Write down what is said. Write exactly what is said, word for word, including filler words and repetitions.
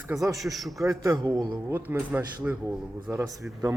Сказав, що шукайте голову. От ми знайшли голову. Зараз віддамо.